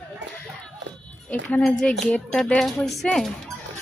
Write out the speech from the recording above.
এখানে যে গেটটা দেয়া হয়েছে।